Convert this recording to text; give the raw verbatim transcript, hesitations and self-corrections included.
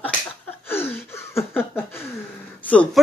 So